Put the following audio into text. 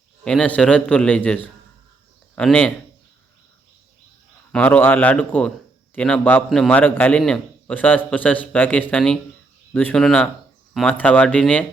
એને સરહદ પર લઈ જઈશ અને મારો આ લાડકો તેના બાપને મારે ઘાલીને 50 50 પાકિસ્તાની દુશ્મનોના માથા વાઢીને.